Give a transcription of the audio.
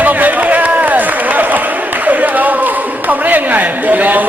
ทำได้ยังไง